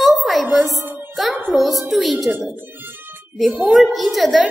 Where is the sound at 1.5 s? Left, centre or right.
Centre.